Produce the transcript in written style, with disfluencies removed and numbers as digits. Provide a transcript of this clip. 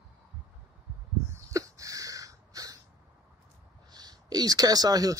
These cats out here.